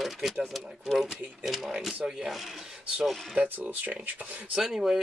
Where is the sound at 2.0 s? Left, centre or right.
Right.